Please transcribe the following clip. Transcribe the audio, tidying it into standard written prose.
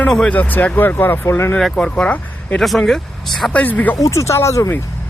হয়ে যাচ্ছে, একবার করা, 4 লেনের একবার করা। এটার সঙ্গে 27 বিঘা উঁচু চালা জমি।